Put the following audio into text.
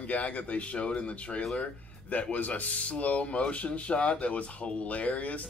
Gag that they showed in the trailer that was a slow motion shot that was hilarious.